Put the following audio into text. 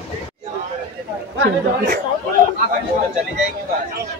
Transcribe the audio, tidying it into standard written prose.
चली जाएगी।